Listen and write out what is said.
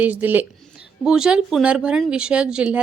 दिले. भूजल पुनर्भरण विषयक जिल्हा.